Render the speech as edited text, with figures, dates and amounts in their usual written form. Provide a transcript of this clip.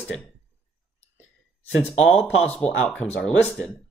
Since all possible outcomes are listed,